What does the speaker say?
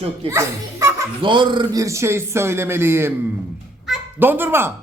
Çok yakın. Zor bir şey söylemeliyim. Dondurma.